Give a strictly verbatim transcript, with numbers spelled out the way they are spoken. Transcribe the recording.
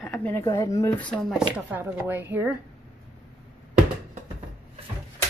I'm gonna go ahead and move some of my stuff out of the way here.